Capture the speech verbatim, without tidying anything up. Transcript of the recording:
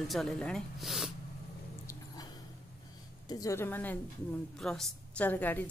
ଚଲେଇଲାଣି ଏତେ ଜୋରେ, ମାନେ ପ୍ରଚାର ଗାଡ଼ି।